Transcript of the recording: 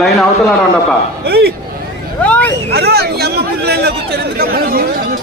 Line అవతల ఉండప్ప.